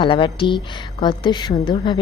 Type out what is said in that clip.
থালাবাটি কত সুন্দরভাবে।